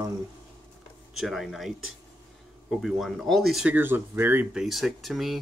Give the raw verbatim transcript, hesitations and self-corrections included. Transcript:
Jedi Knight Obi-Wan. And all these figures look very basic to me.